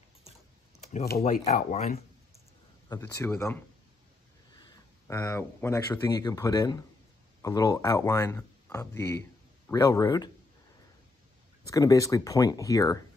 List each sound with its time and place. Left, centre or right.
0.9 s speech: left
2.9 s speech: centre
11.6 s speech: centre